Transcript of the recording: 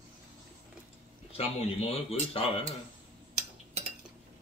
3 mông 8 mông kuv wb xav lawm.